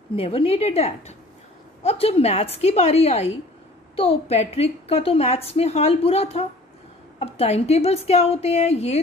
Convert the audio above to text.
Never needed that. अब जब maths की बारी आई तो पैट्रिक का तो मैथ्स में हाल बुरा था। अब टाइम टेबल्स क्या होते हैं ये